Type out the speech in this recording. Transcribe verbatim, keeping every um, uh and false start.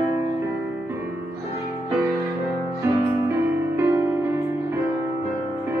(no speech)